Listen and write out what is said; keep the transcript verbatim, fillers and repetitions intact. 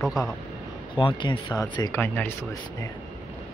ろが保安検査税関になりそうですね。